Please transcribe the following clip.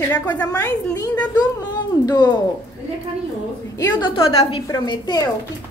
Ele é a coisa mais linda do mundo. Ele é carinhoso. E o doutor Davi prometeu que